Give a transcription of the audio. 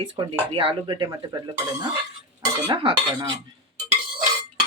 ಬೇಯಿಸ್ಕೊಂಡಿದ್ವಿ ಆಲೂಗಡ್ಡೆ ಮತ್ತು ಕಡಲೆಕಾಳನ್ನು, ಅದನ್ನು ಹಾಕೋಣ.